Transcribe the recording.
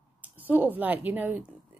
Sort of like, you know,